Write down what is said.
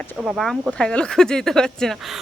ও বাবা, আম কোথায় গেল খুঁজেই তো পাচ্ছি না।